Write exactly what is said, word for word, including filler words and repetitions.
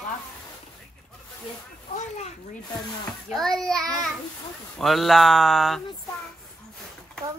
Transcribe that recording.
Hola. Hola. Hola. ¿Cómo estás?